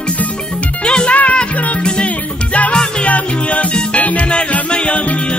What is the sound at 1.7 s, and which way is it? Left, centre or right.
Music, left.